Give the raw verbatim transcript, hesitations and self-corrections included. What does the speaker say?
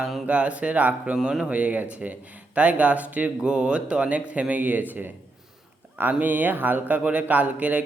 ফাঙ্গাসের আক্রমণ হয়ে গেছে, তাই গাছটির গ্রোথ অনেক থেমে গিয়েছে। আমি হালকা করে কালকের।